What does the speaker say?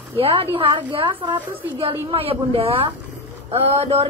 Ya, di harga 135 ya Bunda.